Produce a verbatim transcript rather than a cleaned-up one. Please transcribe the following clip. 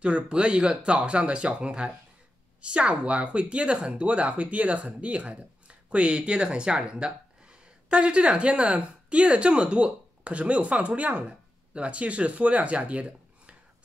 就是博一个早上的小红盘，下午啊会跌的很多的，会跌的很厉害的，会跌得很吓人的。但是这两天呢，跌的这么多，可是没有放出量来，对吧？其实是缩量下跌的。